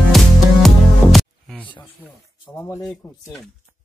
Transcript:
Салам алейкум всем.